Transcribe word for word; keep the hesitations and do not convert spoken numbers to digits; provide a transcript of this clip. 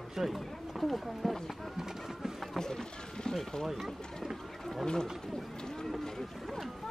チャイ。ほぼカンガルー。なんか、チャイかわいいね。丸々してる。